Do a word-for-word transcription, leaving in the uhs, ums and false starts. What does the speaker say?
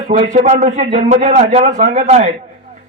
वैशंपायन ऋषी जन्मजय राजाला सांगत आहेत.